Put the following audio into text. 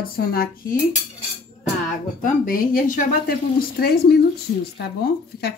Adicionar aqui a água também. E a gente vai bater por uns 3 minutinhos, tá bom? Ficar